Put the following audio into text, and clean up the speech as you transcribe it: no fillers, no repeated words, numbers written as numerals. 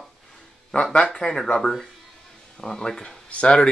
Not that kind of rubber. Not like a Saturday